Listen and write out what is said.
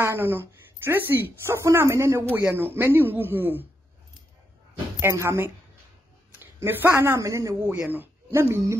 No, Tracy, sɔfo no a me ne ne woeɛ no, m'ani nwu ho o. Ɛnha me. Mefaa no a me ne ne woeɛ no, na mennim.